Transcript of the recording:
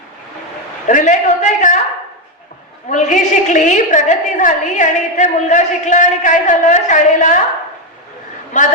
Relate होतंय का? मुलगी शिकली, प्रगती झाली आणि इथे मुलगा शिकला आणि काय झालं शाळेला?